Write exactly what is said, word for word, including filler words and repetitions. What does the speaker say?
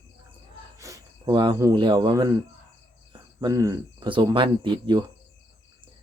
เพราะว่าฮู้แล้วว่ามัน มันผสมพันธุ์ติดอยู่